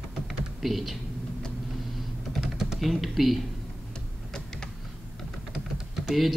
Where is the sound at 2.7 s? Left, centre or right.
Centre.